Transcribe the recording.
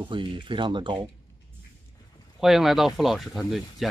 会非常的高。欢迎来到傅老师团队。